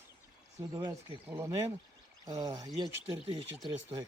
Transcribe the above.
Свидовецьких полонин є 4300 гектарів.